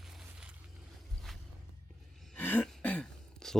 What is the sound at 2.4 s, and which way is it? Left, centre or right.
Throat clearing, left.